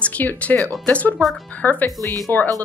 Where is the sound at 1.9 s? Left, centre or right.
Right.